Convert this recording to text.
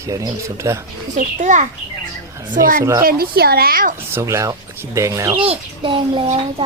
เขียวนี่มันสุกแล้ว สุกเตื้อ ส่วน นี่สุกแล้ว แก่นที่เขียวแล้ว สุกแล้ว แดงแล้ว นี่แดงแล้วเจ้า